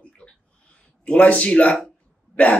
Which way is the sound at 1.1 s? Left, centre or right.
Left.